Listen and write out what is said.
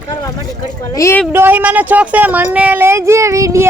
ઈ ડોહી મને શોખ છે, મને લેજે વિડિયો.